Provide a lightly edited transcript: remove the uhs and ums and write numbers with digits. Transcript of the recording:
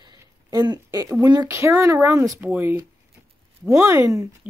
And when you're carrying around this boy, one,